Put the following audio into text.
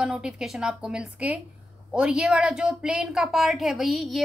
Notification आपको मिल सके। और ये वाला जो प्लेन का पार्ट है भाई, ये।